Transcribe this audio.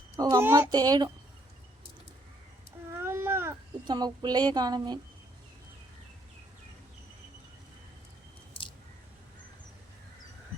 அவங்க அம்மா தேடும். நம்ம பிள்ளைய காணுமே.